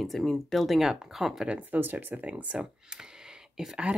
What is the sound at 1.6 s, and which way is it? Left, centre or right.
Speech, right.